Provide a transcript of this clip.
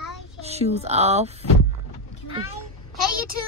Shoes off. Hey YouTube.